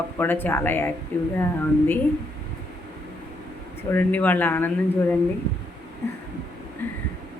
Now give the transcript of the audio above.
కూడా చాలా యాక్టివ్గా ఉంది. చూడండి వాళ్ళ ఆనందం చూడండి.